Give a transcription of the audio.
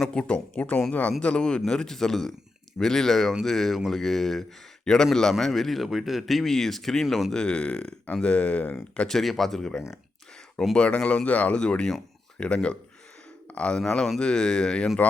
கூட்டம் கூட்டம் வந்து அந்தளவு நெரிச்சு தள்ளுது. வெளியில் வந்து உங்களுக்கு இடம் இல்லாமல் வெளியில் போய்ட்டு டிவி ஸ்க்ரீனில் வந்து அந்த கச்சேரியை பார்த்துருக்குறாங்க. ரொம்ப இடங்கள்ல வந்து அழுது வடியும் இடங்கள். அதனால் வந்து என்.